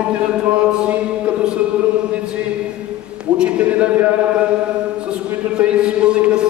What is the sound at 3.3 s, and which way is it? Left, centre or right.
Speech, right.